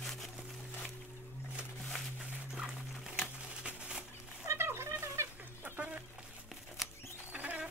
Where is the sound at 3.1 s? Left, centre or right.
Centre.